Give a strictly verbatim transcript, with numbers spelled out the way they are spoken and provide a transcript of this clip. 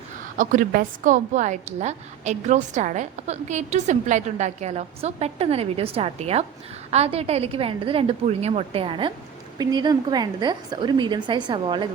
ഒക്കെ ഒരു best combo ആയിട്ടുള്ള എഗ് റോസ്റ്റ് ആണ്. അപ്പോൾ നമുക്ക് ഏറ്റവും സിമ്പിളായിട്ട് ഉണ്ടാക്കിയാലോ? സോ പെട്ടെന്ന് തന്നെ വീഡിയോ സ്റ്റാർട്ട് ചെയ്യാം. ആദ്യമായിട്ട് അതിലേക്ക് വേണ്ടത് രണ്ട് പുഴുങ്ങിയ മുട്ടയാണ്. പിന്നീട് നമുക്ക് വേണ്ടത് ഒരു മീഡിയം സൈസ് സവാള.